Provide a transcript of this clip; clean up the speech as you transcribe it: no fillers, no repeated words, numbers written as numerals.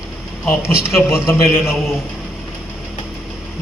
ಆ ಪುಸ್ತಕ ಬಂದ ಮೇಲೆ ನಾವು.